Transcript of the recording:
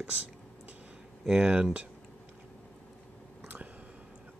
And